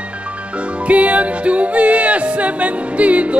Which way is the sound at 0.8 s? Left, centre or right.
Right.